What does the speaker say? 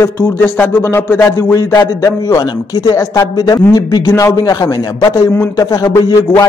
Def tour de stade bi ba noppi daal di wéy, daal di dem yoonam, quitté stade bi dem ñibbi. Ginnaaw bi nga xamee ne ba tey mun ta fexe ba yéeg.